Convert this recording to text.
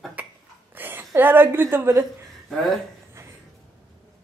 Ciyaar waa gelin dambe. Eh?